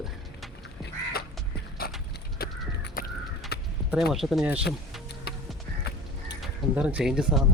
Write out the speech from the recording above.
ഇത്രയും വർഷത്തിന് ശേഷം എന്തോരം ചേഞ്ചസ് ആണ്.